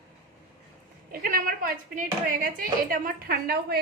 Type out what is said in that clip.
এখানে আমার 5 মিনিট হয়ে গেছে, এটা আমার ঠান্ডাও হয়ে।